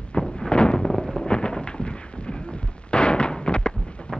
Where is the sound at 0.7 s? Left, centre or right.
Centre.